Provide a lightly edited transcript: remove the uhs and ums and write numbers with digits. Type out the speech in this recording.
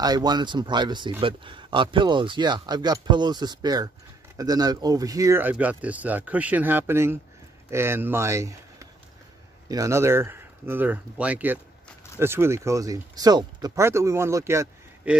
I wanted some privacy, but pillows, yeah, I've got pillows to spare. And then over here, I've got this cushion happening, and my, you know, another blanket. It's really cozy. So the part that we want to look at